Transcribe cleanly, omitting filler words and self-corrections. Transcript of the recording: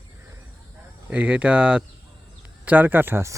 এটা 4 কাঠা।